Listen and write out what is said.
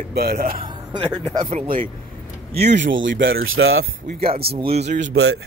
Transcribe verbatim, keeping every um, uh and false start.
But uh, they're definitely usually better stuff. We've gotten some losers, but